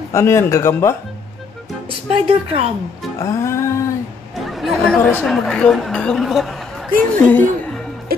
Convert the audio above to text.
Ano yan, gagamba? Spider crab. Ay. Yung ano, Para siya maggagamba. Kaya nga ito yung.